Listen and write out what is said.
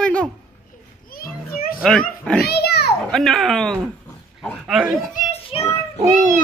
Go. Ay, ay. Oh, no. Ay. Ooh.